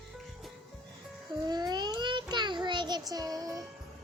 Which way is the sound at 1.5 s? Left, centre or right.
Centre.